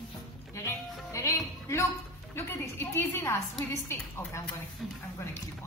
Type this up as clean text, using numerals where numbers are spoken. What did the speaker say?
Yarin, Yarin, look at this. It is in us with this thing. Okay, I'm gonna keep on.